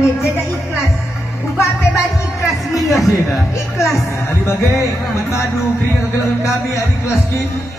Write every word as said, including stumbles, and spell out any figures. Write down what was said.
Jadi ikhlas. Uga pe bani ikhlas. Ikhlas ya. Ikhlas. Ya, ali bagai man madu keringat kegelangan kami ali ikhlas kin.